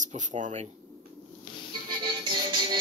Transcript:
Performing.